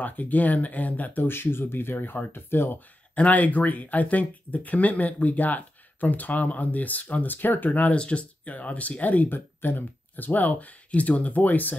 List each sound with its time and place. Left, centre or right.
0.0 s speech: left
3.2 s speech: left
7.3 s speech: left
7.9 s speech: left